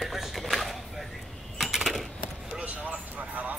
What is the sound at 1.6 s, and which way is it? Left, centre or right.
Coin, centre.